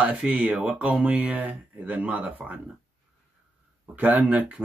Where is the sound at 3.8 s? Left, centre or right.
Right.